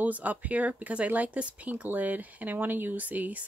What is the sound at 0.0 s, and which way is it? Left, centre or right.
Speech, right.